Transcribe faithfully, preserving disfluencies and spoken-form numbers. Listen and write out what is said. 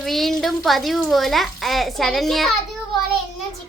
വീണ്ടും പതിവ് പോലെ ഏ, ശരണ്യ പതിവ് പോലെ എന്നും.